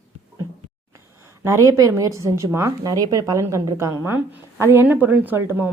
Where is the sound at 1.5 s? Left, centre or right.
Right.